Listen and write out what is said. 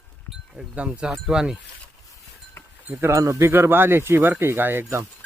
एकदम जातवानी मित्रांनो, बिगर बाल्याची बरं काही गाय एकदम.